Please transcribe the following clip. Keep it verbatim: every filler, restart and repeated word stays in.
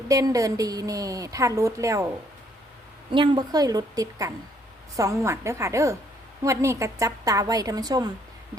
เด่นเดินดีนี่ถ้ารุดแล้ว ยังบ่เคยหลุดติดกันสองงวดเด้อค่ะเด้องวดนี้ก็จับตาไว้ท่านผู้ชม